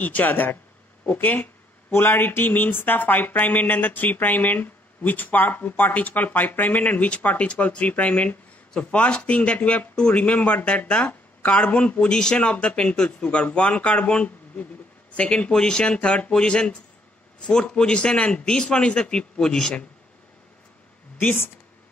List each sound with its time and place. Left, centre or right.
0.0 s speech: left
1.9 s speech: left
12.1 s a man's voice: centre
21.2 s speech: left